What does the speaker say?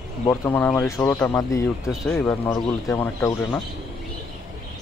বর্তমানে আমার এই 16টা মাদি উঠতেছে, এবার নরগুলো তেমন একটা উঠে না।